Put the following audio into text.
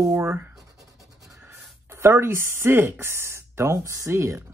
4, 36. Don't see it.